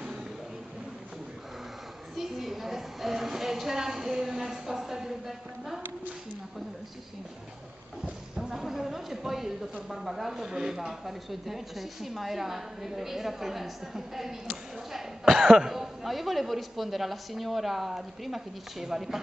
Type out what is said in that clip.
Sì, c'era una risposta di Roberta Bandi. Sì, una cosa, sì. Una cosa veloce, poi il dottor Barbagallo voleva fare il suo intervento. Certo. Sì, ma era previsto. No, io volevo rispondere alla signora di prima che diceva le